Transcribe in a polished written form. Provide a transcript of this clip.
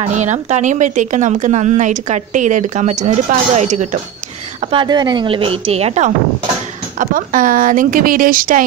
തണിയണം. തണിയുമ്പോഴത്തേക്കും നമുക്ക് നന്നായിട്ട് കട്ട് ചെയ്തെടുക്കാൻ പറ്റുന്ന ഒരു പാകമായിട്ട് കിട്ടും. അപ്പോൾ അതുവരെ നിങ്ങൾ വെയിറ്റ് ചെയ്യുക കേട്ടോ. അപ്പം നിങ്ങൾക്ക് വീഡിയോ ഇഷ്ടമായി.